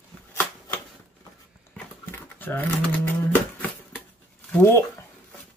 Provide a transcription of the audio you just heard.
짠. 오!